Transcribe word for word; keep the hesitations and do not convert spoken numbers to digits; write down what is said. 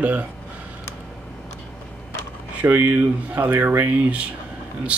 To show you how they arranged and